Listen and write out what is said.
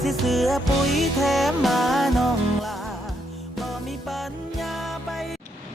สิเสือปุ๋ยแถมมาน้องลา บ่มีปัญญาไป